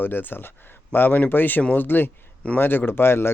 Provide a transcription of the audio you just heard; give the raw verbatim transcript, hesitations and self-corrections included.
द्या चला. बाबांनी पैसे मोजले आणि माझ्याकडे पाहायला.